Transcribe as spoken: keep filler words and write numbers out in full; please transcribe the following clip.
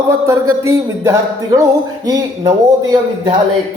ತರಗತಿ ವಿದ್ಯಾರ್ಥಿಗಳು ಈ ನವೋದಯ ವಿದ್ಯಾಲಯಕ್ಕೆ.